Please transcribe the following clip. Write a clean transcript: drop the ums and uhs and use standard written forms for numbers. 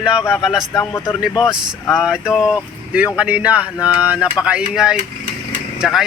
Hello, kakalas ng motor ni boss. Ito yung kanina na napakaingay. Tsaka